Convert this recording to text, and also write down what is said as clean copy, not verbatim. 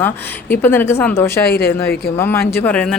ഇപ്പം നിനക്ക് സന്തോഷമായില്ലേ എന്ന് ചോദിക്കുമ്പോൾ മഞ്ജു പറയുന്നുണ്ട്.